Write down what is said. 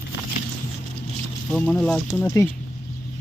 હવે મને લાગતું નથી.